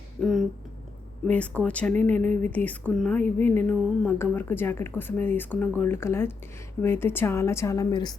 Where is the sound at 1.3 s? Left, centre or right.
Centre.